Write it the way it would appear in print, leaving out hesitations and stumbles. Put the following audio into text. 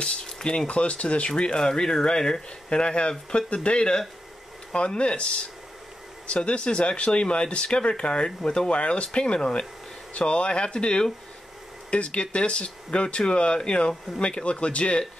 Getting close to this reader writer, and I have put the data on this. So this is actually my Discover card with a wireless payment on it. So all I have to do is get this, go to, you know, make it look legit.